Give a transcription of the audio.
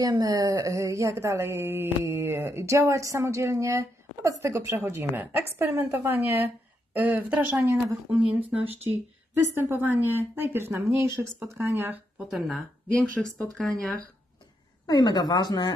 Wiemy, jak dalej działać samodzielnie. Wobec tego przechodzimy. Eksperymentowanie, wdrażanie nowych umiejętności, występowanie najpierw na mniejszych spotkaniach, potem na większych spotkaniach. No i mega ważne,